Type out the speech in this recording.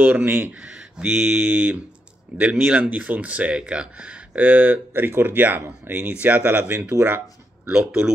Giorni del Milan di Fonseca. Ricordiamo, è iniziata l'avventura l'8